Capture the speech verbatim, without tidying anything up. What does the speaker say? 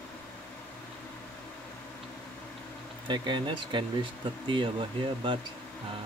Egg N S can reach thirty over here, but uh,